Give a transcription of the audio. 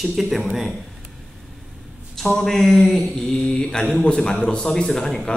쉽기 때문에 처음에 이 알림봇을 만들어서 서비스를 하니까.